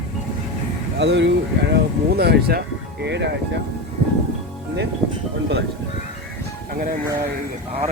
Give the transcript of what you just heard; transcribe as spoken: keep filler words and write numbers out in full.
അതൊരു മൂന്നാഴ്ച, ഏഴാഴ്ച, പിന്നെ ഒൻപതാഴ്ച, അങ്ങനെ ആറ്.